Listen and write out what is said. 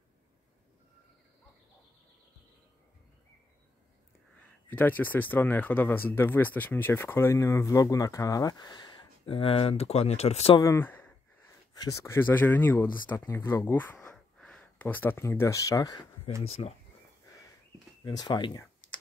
Witajcie, z tej strony Hodowla ZDW. Jesteśmy dzisiaj w kolejnym vlogu na kanale. Dokładnie czerwcowym. Wszystko się zazieleniło od ostatnich vlogów. Po ostatnich deszczach, więc no. Więc fajnie.